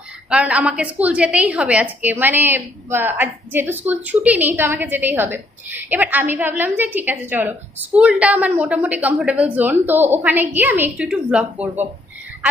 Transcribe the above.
কারণ আমাকে স্কুল যেতেই হবে আজকে, মানে যেহেতু স্কুল ছুটি নেই তো আমাকে যেতেই হবে। এবার আমি ভাবলাম যে ঠিক আছে চলো, স্কুলটা আমার মোটামুটি কমফোর্টেবল জোন, তো ওখানে গিয়ে আমি একটু একটু ভ্লগ করব।